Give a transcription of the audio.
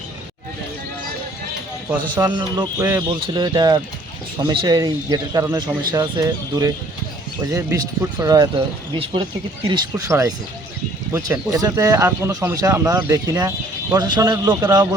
প্রশাসন লোক বলছিল এটা সমস্যা, এই গেটের কারণে সমস্যা আছে দূরে, ওই যে 20 ফুট সরাইতে, 20 ফুটের থেকে 30 ফুট সরাইছে, বুঝছেন? এটাতে আর কোনো সমস্যা আমরা দেখি না। প্রশাসনের লোকেরাও।